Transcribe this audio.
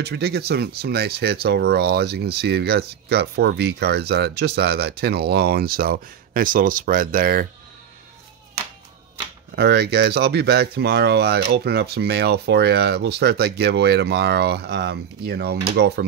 We did get some nice hits overall. As you can see, we got 4 V cards just out of that tin alone. So nice little spread there. All right, guys, I'll be back tomorrow. Opening up some mail for you. We'll start that giveaway tomorrow. You know, we'll go from